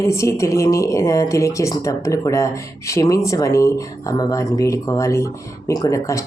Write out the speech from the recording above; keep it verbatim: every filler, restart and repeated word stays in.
తెలిసి తెలియని తెలియక చేసిన తప్పులు కూడా క్షమించమని అమ్మవారిని వేడుకోవాలి. మీకున్న కష్ట.